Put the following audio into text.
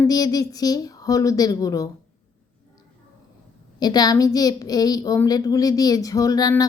দিয়ে দিচ্ছি হলুদের গুঁড়ো। এটা আমি যে এই অমলেটগুলি দিয়ে ঝোল রান্না।